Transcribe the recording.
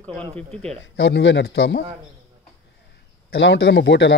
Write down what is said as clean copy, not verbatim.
ఒక 150 తేడా. ఎవరు నువ్వే నడుపుతావమ్మా? ఎలా ఉంటుందమ్మా బోట్ ఎలా?